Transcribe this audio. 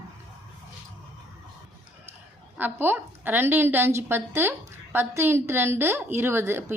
அப்போது 2 into 5 10, 10 into 2 20. இப்போ.